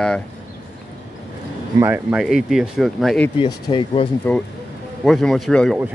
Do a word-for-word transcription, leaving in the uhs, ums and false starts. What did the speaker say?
Uh, my my atheist my atheist take wasn't the wasn't what's really what was.